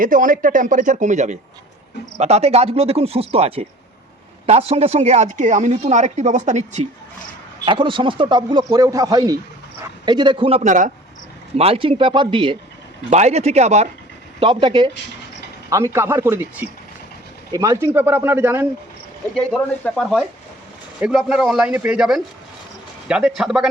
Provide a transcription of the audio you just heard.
এতে অনেকটা টেম্পারেচার কমে যাবে বা তাতে গাছগুলো দেখুন সুস্থ আছে। তার সঙ্গে সঙ্গে আজকে আমি নতুন আরেকটি ব্যবস্থা নিচ্ছি। এখনও সমস্ত টবগুলো করে ওঠা হয়নি। এই যে দেখুন আপনারা, মালচিং পেপার দিয়ে বাইরে থেকে আবার টবটাকে আমি কাভার করে দিচ্ছি। এই মালচিং পেপার আপনারা জানেন, এই যে এই ধরনের পেপার হয়, এগুলো আপনারা অনলাইনে পেয়ে যাবেন। যাদের ছাদ বাগান।